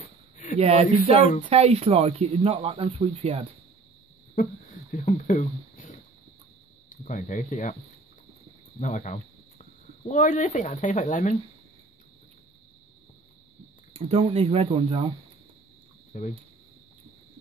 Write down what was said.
Yeah, if you don't taste like it, it's not like them sweets we had. Shampoo. I can't taste it yet. No, I can't. Why do you think that tastes like lemon? I don't want these red ones out. Do we?